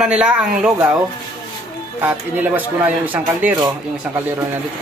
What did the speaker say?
Nila ang lugaw at inilabas ko na yung isang kaldero na nandito.